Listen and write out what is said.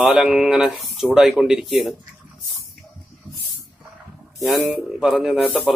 പാലങ്ങനെ ചൂടായിക്കൊണ്ടിരിക്കുകയാണ്. ഞാൻ നേരത്തെ.